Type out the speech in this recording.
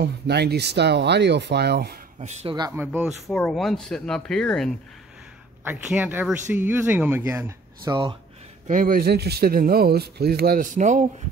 90s style audiophile. I've still got my Bose 401 sitting up here, and I can't ever see using them again. So if anybody's interested in those, please let us know.